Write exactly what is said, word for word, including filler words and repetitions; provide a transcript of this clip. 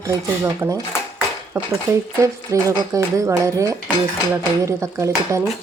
Try ചെയ്ത് നോക്കണേ. അപ്പോൾ പ്രസവിച്ച സ്ത്രീകൾക്കൊക്കെ ഇത് വളരെ യൂസ്ഫുള്ളാട്ടോ ഈ ഒരു തക്കാളി കൂട്ടാൻ.